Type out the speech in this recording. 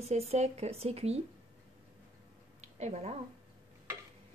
C'est sec, c'est cuit. Et voilà.